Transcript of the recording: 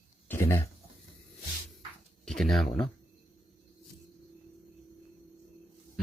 ဒီဂဏန်းပေါ့နော်။